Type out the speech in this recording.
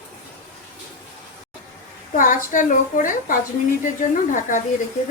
তো আঁচটা লো করে 5 মিনিটের জন্য ঢাকা দিয়ে রেখে।